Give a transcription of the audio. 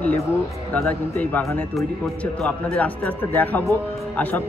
লেবু দাদা কিন্তু এই বাগানে তৈরি করছে। তো আপনাদের আস্তে আস্তে দেখাবো আর সব।